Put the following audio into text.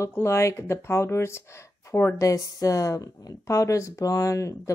Look like the powders for this powders blonde, the